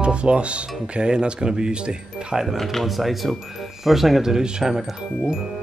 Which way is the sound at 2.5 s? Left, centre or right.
Centre.